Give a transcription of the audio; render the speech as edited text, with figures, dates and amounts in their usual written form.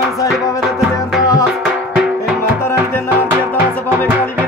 صاحب بابے دے تے ارداس، ایہہ ماتا رانی دے نام دی ارداس، بابے کالی۔